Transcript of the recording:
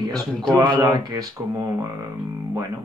Es un koala que es como, bueno,